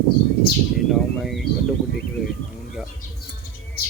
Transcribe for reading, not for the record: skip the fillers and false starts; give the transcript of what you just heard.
นี่น้องไม่กระดุกกระดิกเลยน้องก็